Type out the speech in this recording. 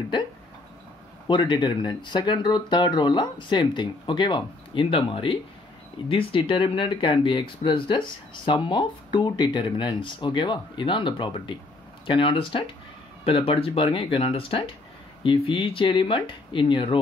ஒரு determinant, second row third ரோலாம் same thing. ஓகேவா? இந்த மாதிரி this determinant can be expressed as sum of two determinants. ஓகேவா? இதான் அந்த property. Can you understand? இப்போ இதை படித்து பாருங்கள், you can understand. If each element in a row.